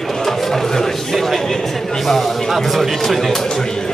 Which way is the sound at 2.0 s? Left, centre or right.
Centre.